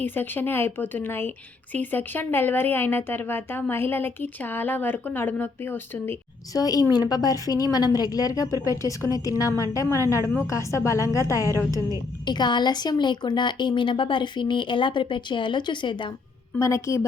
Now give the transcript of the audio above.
C సెక్షనే అయిపోతున్నాయి. C section delivery అయిన తర్వాత మహిళలకి చాలా వరకు నడుము నొప్పి వస్తుంది. సో ఈ మినప బర్ఫీని మనం రెగ్యులర్గా ప్రిపేర్ చేసుకుని తిన్నామంటే మన నడుము కాస్త బలంగా తయారవుతుంది. ఇక ఆలస్యం లేకుండా ఈ మినప బర్ఫీని ఎలా ప్రిపేర్ చేయాలో చూసేద్దాం. మనకి.